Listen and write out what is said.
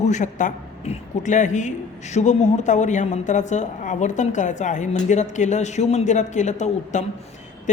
शकता. कुठल्याही शुभ मुहूर्तावर ह्या मंत्राचं आवर्तन करायचं आहे. मंदिरात केलं, शिवमंदिरात केलं तर उत्तम. ते.